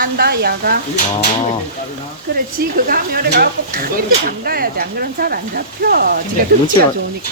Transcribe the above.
안다, 야가. 아. 그래, 지 그거 하면 이래 가갖고 탁 이렇게 담가야 돼. 안 그러면 잘 안 잡혀. 지가 덩치가 좋으니까.